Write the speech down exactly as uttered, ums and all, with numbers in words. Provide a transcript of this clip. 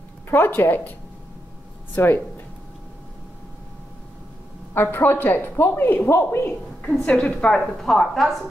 Project, sorry, our project, what we, what we considered about the park, that's a